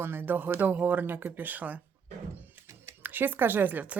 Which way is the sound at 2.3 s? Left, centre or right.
Right.